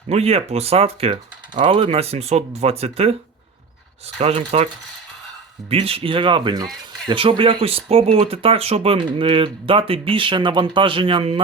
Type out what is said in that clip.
Ну, є просадки, але на 720, скажімо так, більш іграбельно. Якщо б якось спробувати так, щоб дати більше навантаження.